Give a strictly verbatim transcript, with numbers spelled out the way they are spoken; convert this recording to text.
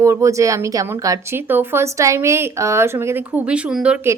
করবো যে আমি কেমন কাটছি। তো ফার্স্ট টাইমে শমিকাদি খুবই সুন্দর কেটে।